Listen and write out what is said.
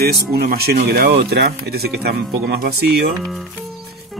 Uno más lleno que la otra. Este es el que está un poco más vacío.